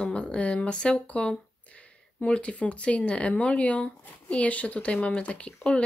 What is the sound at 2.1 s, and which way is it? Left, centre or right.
Speech, left.